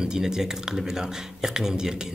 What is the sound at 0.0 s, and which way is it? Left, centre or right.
Speech, centre.